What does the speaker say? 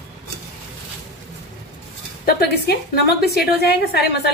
तब तक इसके नमक भी सेट हो जाएगा, सारे मसाले।